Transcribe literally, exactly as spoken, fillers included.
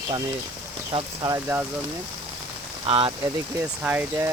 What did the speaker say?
পানি সব ছাড়াই দেওয়ার জন্যে। আর এদিকে সাইডে।